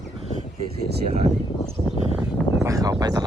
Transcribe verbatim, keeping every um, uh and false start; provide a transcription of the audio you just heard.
เสียเสียหาย ไปเขาไปตลาด.